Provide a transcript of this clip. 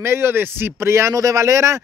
Medio de Cipriano de Valera.